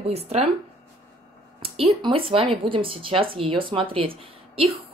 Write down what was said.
Быстро. И мы с вами будем сейчас ее смотреть. Их.